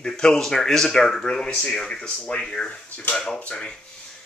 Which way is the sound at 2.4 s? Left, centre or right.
Centre.